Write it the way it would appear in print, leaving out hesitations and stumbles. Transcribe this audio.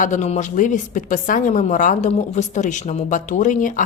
Надану можливість підписання меморандуму в історичному Батурині.